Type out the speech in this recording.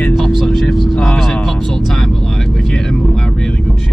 Pops on shifts. Obviously it pops all the time, but like if you hit them like a really good shift.